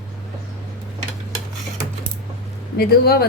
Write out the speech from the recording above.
மெதுவாக.